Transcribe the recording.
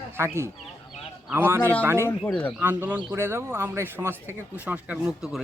থাকি। আমার এই বাণী আন্দোলন করে যাব, আমরা এই সমাজ থেকে কুসংস্কার মুক্ত করে।